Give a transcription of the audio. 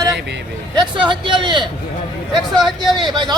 127, 127 ભાઈ.